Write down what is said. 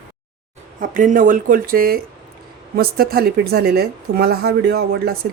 आपले नवलकोलचे मस्त थालीपीठ झालेलं आहे. तुम्हाला हा व्हिडिओ आवडला असेल.